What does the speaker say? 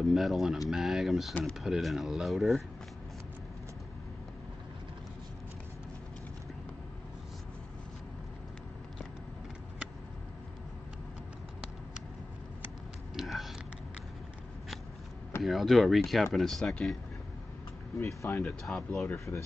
Metal in a mag. I'm just going to put it in a loader. Here, I'll do a recap in a second. Let me find a top loader for this.